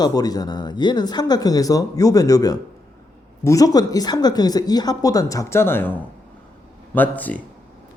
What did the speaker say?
버리잖아. 얘는 삼각형에서 요변 요변. 무조건 이 삼각형에서 이 합보단 작잖아요. 맞지?